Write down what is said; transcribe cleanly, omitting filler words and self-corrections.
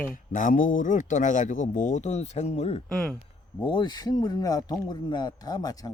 나무를 떠나가지고 모든 생물, 모든 식물이나 동물이나 다 마찬가지.